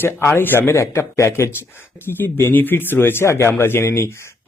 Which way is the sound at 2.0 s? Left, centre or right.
Left.